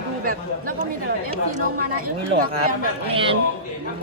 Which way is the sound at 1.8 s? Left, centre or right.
Right.